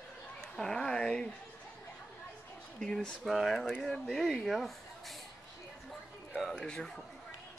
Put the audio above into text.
Hi. You gonna smile again? There you go. Oh, there's your.